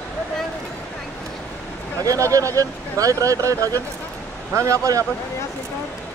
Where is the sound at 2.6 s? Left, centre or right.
Right.